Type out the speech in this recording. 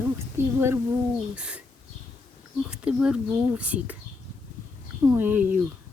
Ух ты, барбос. Ух ты, барбосик. Ой-ой-ой.